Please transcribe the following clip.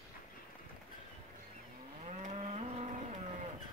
(no speech)